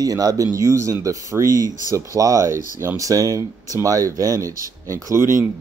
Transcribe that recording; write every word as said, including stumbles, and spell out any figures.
And I've been using the free supplies, you know what I'm saying, to my advantage, including